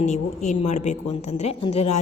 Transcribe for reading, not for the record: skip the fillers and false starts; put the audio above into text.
ನೀವು ಏನು ಮಾಡಬೇಕು ಅಂತಂದರೆ.